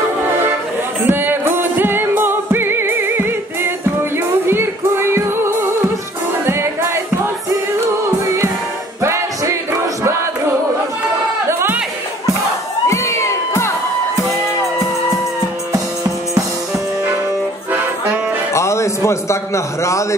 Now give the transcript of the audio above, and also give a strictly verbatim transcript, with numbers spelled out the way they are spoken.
Не будемо пити твою гірку юшку, нехай поцілує перший дружба, дружба. Давай! Гірко! Але ми так награли.